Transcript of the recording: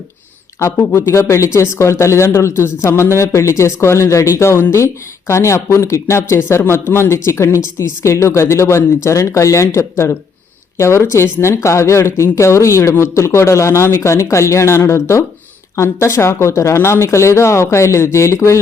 అప్పు పూర్తిగా పెళ్లి చేసుకోవాలి, తల్లిదండ్రులు చూసిన సంబంధమే పెళ్లి చేసుకోవాలని రెడీగా ఉంది. కానీ అప్పును కిడ్నాప్ చేశారు, మొత్తం మంది ఇక్కడి నుంచి తీసుకెళ్ళి గదిలో బంధించారని కళ్యాణ్ చెప్తాడు. ఎవరు చేసిందని కావ్య అడుగుతుంది. ఇంకెవరు, ఈవిడ ముత్తులు కోడలు అనామిక అని కళ్యాణ్ అనడంతో అంతా షాక్ అవుతారు. అనామిక లేదు, ఆవకాయ లేదు, జైలుకి వెళ్ళిన.